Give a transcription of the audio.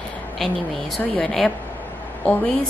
Anyway, so yun. I always